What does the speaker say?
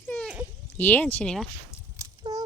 ಏನ್ ಚಿನಿವ?